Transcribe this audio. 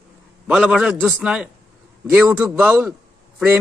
ভালোবাসার জ্যোৎস্নায় গেয়ে উঠুক বাউল, প্রেম।